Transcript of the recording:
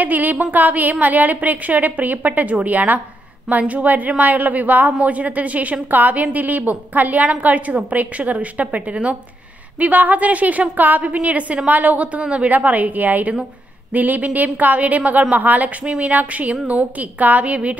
ദിലീപും കാവ്യയും മലയാളി പ്രേക്ഷകരുടെ പ്രിയപ്പെട്ട ജോഡിയാണ്. മഞ്ജു വാര്യരുമായുള്ള വിവാഹമോചനത്തിന് ശേഷം കാവ്യയും ദിലീപും കല്യാണം കഴിച്ചതും പ്രേക്ഷകർ ഇഷ്ടപ്പെട്ടിരുന്നു. വിവാഹത്തിന് ശേഷം കാവ്യ പിന്നീട് സിനിമാ ലോകത്തുനിന്ന് വിട പറയുകയായിരുന്നു. ദിലീപിന്റെയും കാവ്യയുടെയും മകൾ മഹാലക്ഷ്മി മീനാക്ഷിയും നോക്കി കാവ്യയെ വീട്ടിൽ.